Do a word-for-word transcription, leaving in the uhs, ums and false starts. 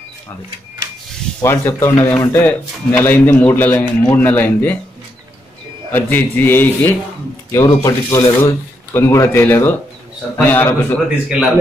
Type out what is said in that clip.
అది వాళ్ళు చెప్తా ఉన్నది ఏమంటే నెల అయింది, మూడు నెలలు మూడు నెలలు అయింది అర్జీ ఇచ్చి ఏఈకి ఎవరు పట్టించుకోలేరు, పని కూడా చేయలేరు అని ఆరోపిస్తూ తీసుకెళ్లారు.